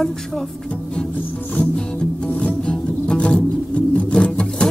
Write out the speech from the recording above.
Landschaft.